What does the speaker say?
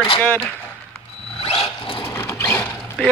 Pretty good.